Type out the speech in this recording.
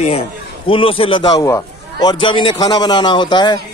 हैं फूलों से लदा हुआ, और जब इन्हें खाना बनाना होता है।